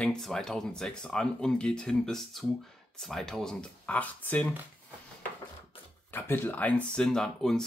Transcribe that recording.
Fängt 2006 an und geht hin bis zu 2018. Kapitel 1 sind dann